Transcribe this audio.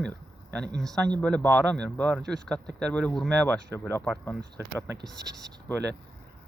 Yani insan gibi böyle bağıramıyorum. Bağırınca üst kattakiler böyle vurmaya başlıyor. Böyle apartmanın üst katındaki sikik sikik böyle.